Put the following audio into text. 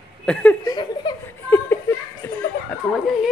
Atuh.